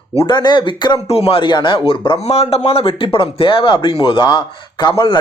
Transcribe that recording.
உடனே விக்ரம் 2 மாதிரியான ஒரு பிரம்மாண்டமான வெற்றி படம் தேவை அப்படிங்கும்போது தான் கமல்.